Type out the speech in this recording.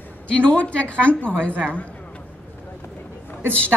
Die Not der Krankenhäuser ist stark.